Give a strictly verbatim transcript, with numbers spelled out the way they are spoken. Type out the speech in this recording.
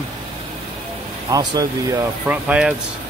Also, the uh, front pads.